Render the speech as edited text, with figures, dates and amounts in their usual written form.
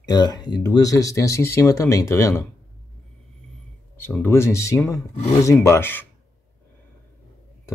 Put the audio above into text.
E duas resistências em cima também, tá vendo? São duas em cima, duas embaixo.